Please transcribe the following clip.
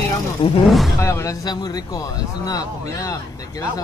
La verdad sí sabe muy rico. Es una comida de aquí.